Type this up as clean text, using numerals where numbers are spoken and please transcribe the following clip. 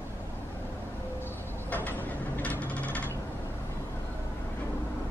(no speech)